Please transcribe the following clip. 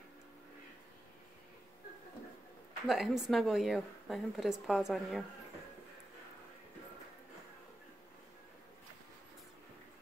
Let him snuggle you. Let him put his paws on you.